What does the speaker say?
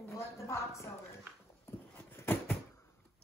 Flip the box over.